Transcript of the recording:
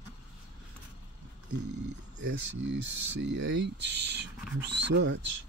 E-S-U-C-H, or such.